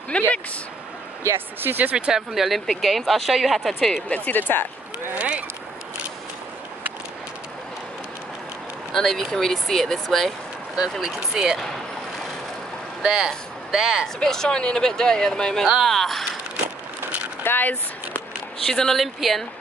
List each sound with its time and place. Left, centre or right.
0.1 s speech: left
1.6 s speech: right
1.9 s speech: centre
2.3 s speech: centre
4.1 s speech: left
5.1 s boat: right
8.9 s speech: centre
13.0 s speech: centre
14.0 s speech: centre
17.4 s a sound: left
18.7 s speech: centre
18.9 s speech: centre